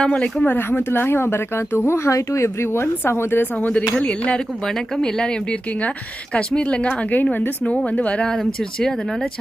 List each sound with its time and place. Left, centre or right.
0.0 s speech: centre
0.5 s a woman's voice: left
1.9 s a woman's voice: left; by 9.3 s centre